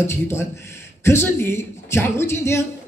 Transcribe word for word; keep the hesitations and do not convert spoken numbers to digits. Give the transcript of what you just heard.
极端。可是你假如今天。